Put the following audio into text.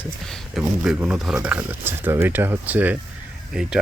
এবং বেগুনও ধরা দেখা যাচ্ছে। তো এটা হচ্ছে এইটা।